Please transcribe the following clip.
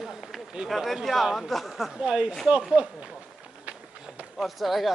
Ci arrendiamo, Dai, stop! Forza ragazzi.